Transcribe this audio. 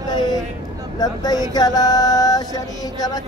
لبيك لا شريك لك.